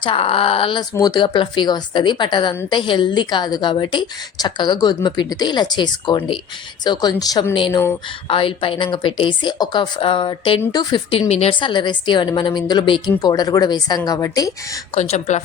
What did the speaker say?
చాలా స్మూత్గా ప్లఫీగా వస్తుంది. బట్ అదంతా హెల్దీ కాదు కాబట్టి చక్కగా గోధుమ పిండితో ఇలా చేసుకోండి. సో కొంచెం నేను ఆయిల్ పైన పెట్టేసి ఒక 10 to 15 minutes అలా రెస్ట్ ఇవ్వండి. మనం ఇందులో బేకింగ్ పౌడర్ కూడా వేసాం కాబట్టి కొంచెం.